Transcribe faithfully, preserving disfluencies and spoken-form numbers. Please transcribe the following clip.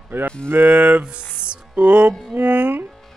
Oya, left open.